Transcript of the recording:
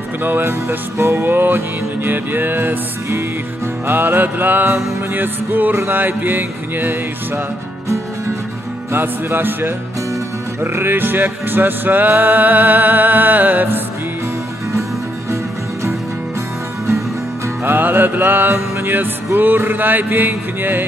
Tknąłem też połonin niebieskich, ale dla mnie z gór najpiękniejsza nazywa się Rysiek Krzeszewski. Ale dla mnie z gór najpiękniejsza.